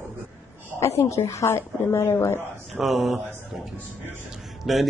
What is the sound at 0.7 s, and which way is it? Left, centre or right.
Speech, left.